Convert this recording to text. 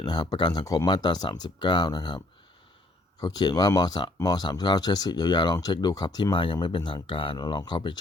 นะครับ ประกันสังคมมาตรา 39 นะครับ เขาเขียนว่าม39เช็คสิทธิ์เยียวยาลองเช็คดูครับที่มายังไม่เป็นทางการเราลองเข้าไป